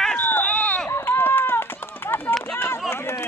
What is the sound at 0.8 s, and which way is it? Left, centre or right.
Run, left.